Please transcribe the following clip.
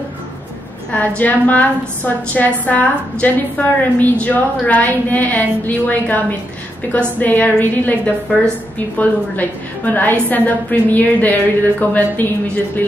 Gemma Sochesa, Jennifer Remigio, Raine, and Liway Gamit, because they are really like the first people who, like, when I send a premiere, they are really commenting immediately.